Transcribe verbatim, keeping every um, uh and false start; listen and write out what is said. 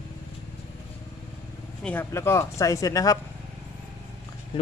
นี่ครับ แล้วก็ใส่เสร็จนะครับ